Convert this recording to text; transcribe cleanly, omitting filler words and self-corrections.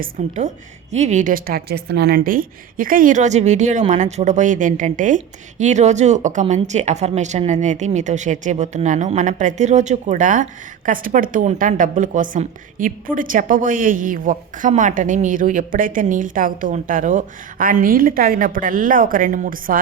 చేసుకుంటూ ఈ video start చేస్తున్నానండి. ఇక ఈరోజు వీడియోలో మనం చూడబోయేది ఏంటంటే, ఈరోజు ఒక మంచి అఫర్మేషన్ అనేది మీతో షేర్ చేయబోతున్నాను. మనం ప్రతిరోజు కూడా కష్టపడుతూ ఉంటాం డబ్బుల కోసం. ఇప్పుడు చెప్పబోయే ఈ ఒక్క మాటని మీరు ఎప్పుడైతే నీళ్ళు తాగుతూ ఉంటారో ఆ నీళ్లు తాగినప్పుడల్లా ఒక 2-3 సార్లు.